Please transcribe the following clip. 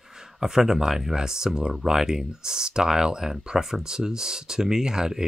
A friend of mine who has similar riding style and preferences to me had a